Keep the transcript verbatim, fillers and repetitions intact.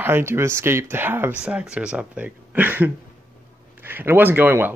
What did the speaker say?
Trying to escape to have sex or something. And it wasn't going well.